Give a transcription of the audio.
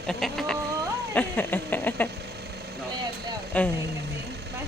โอ้ย แล้วแล้ว เออ ไป